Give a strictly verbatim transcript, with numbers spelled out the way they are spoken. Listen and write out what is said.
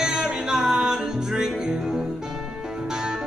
Carrying on and drinking.